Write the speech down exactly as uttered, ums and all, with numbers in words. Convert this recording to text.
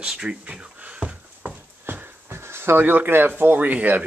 Street view. So you're looking at full rehab.